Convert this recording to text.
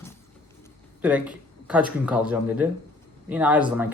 Direkt kaç gün kalacağım dedi. Yine her zaman.